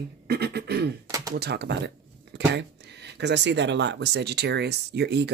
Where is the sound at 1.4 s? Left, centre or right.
Right.